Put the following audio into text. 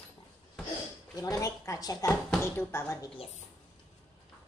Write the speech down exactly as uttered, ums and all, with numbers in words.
ये मॉडल है कार्चर का A two power V P S.